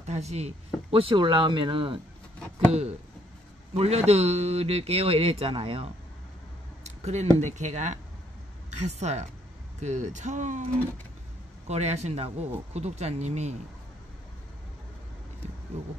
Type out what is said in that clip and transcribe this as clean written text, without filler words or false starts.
다시 꽃이 올라오면은 그 올려드릴게요 이랬잖아요. 그랬는데 걔가 갔어요. 그 처음 거래하신다고 구독자님이 요거.